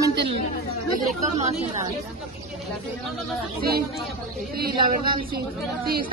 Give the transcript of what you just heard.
El director no hace nada. Sí, la verdad, sí. Sí.